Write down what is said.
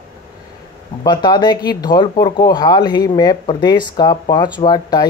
बता दें कि धौलपुर को हाल ही में प्रदेश का पांचवा